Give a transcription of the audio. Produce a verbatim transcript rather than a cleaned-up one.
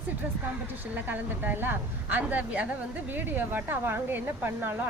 Dress காம்படிஷனில் கலந்துட்டால அந்த அதை வந்து வீடியோ வாட்ட அவள் அங்கே என்ன பண்ணாலோ.